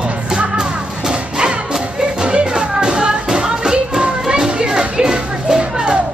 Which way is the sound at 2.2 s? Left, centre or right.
Right.